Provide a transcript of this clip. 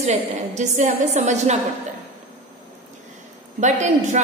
रहता है जिससे हमें समझना पड़ता है। But in